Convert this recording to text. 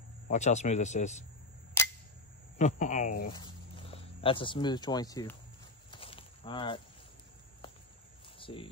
Watch how smooth this is. Oh, that's a smooth 22. All right. Let's see.